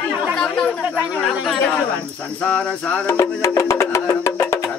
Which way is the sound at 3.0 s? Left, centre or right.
Left.